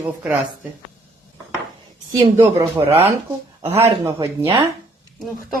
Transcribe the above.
Вкрасти. Всім доброго ранку, гарного дня. Ну, хто